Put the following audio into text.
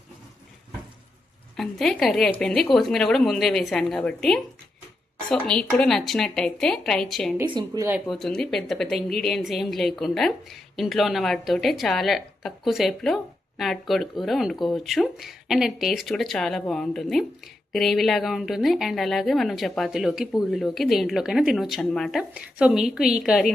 అంతే, కర్రీ అయిపోయింది. కొత్తిమీర కూడా ముందే వేసాను కాబట్టి. సో మీకు కూడా నచ్చినట్టయితే ట్రై చేయండి. సింపుల్గా అయిపోతుంది. పెద్ద పెద్ద ఇంగ్రీడియంట్స్ ఏం లేకుండా ఇంట్లో ఉన్న వాటితోటే చాలా తక్కువ సేపులో నాటుకోడి కూర వండుకోవచ్చు. అండ్ టేస్ట్ కూడా చాలా బాగుంటుంది. గ్రేవీ లాగా ఉంటుంది. అండ్ అలాగే మనం చపాతీలోకి, పూరీలోకి, దేంట్లోకైనా తినొచ్చు అనమాట. సో మీకు ఈ కర్రీ